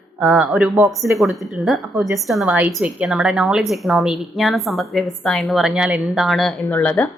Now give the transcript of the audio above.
ഒരു ബോക്സിൽ കൊടുത്തിട്ടുണ്ട്. അപ്പോൾ ജസ്റ്റ് ഒന്ന് വായിച്ച് വെക്കുക. നമ്മുടെ നോളജ് എക്കണോമി, വിജ്ഞാന സമ്പദ് വ്യവസ്ഥ എന്ന് പറഞ്ഞാൽ എന്താണ് എന്നുള്ളത്.